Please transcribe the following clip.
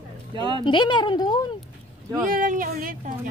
Hindi, meron doon. Binilan niya ulit.